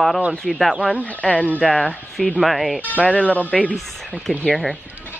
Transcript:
Bottle and feed that one, and feed my other little babies. I can hear her.